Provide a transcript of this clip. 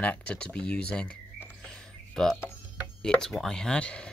Connector to be using, but it's what I had.